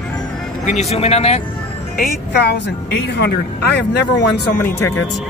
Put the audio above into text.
Can you zoom in on that? 8,800. I have never won so many tickets.